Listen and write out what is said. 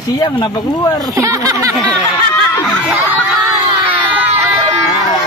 Siang kenapa keluar?